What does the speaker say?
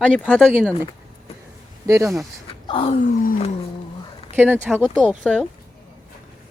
아니, 바닥에 있는데 내려놨어. 아유. 걔는 자고 또 없어요?